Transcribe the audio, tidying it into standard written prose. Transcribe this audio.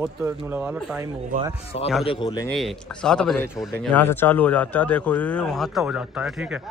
बहुत लगा लो टाइम होगा है। 7 बजे खोलेंगे, 7 बजे छोड़ देंगे। यहाँ से चालू हो जाता है, देखो ये वहाँ तक हो जाता है, ठीक है।